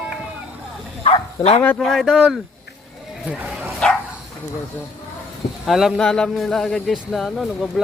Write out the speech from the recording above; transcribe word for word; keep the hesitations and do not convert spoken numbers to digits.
Salamat mga idol. Ano guys, oh. Alam na alam nila agad guys na ano, nagbablog.